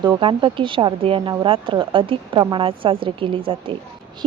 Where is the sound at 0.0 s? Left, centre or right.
Centre.